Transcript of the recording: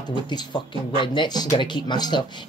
With these fucking rednecks, gotta keep my stuff.